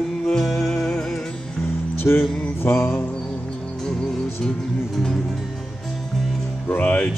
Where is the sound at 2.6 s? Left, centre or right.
Left.